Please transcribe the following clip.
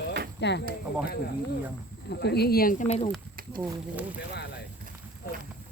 จ้ะ เขาบอกให้ปลูกเอียง ปลูกเอียงๆใช่ไหมลุงโอ้โห แปลว่าอะไร